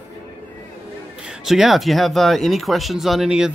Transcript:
So yeah, if you have any questions on any of